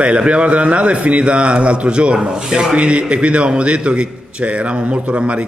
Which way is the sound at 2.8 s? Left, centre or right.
Right.